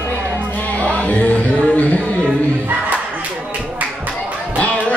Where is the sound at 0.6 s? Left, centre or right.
Left.